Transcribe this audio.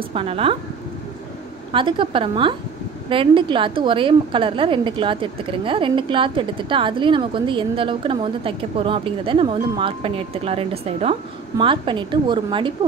பண்ணலாம். அதுக்கப்புறமா ரெண்டு கிளாத்து ஒரே கலரில் ரெண்டு கிளாத் எடுத்துக்கிறேங்க. ரெண்டு கிளாத் எடுத்துகிட்டு அதுலேயும் நமக்கு வந்து எந்த அளவுக்கு நம்ம வந்து தைக்க போகிறோம் அப்படிங்கிறத நம்ம வந்து மார்க் பண்ணி எடுத்துக்கலாம். ரெண்டு சைடும் மார்க் பண்ணிவிட்டு ஒரு மடிப்பு.